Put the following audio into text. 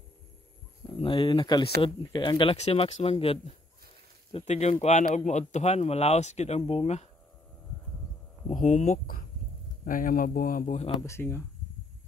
Nay nakalisod kay ang Galaxy Max man gyud. Tutig yung kuana og maudtuhan, malaos gid ang bunga. Mahumok. Ay ang mabunga, mga bossing.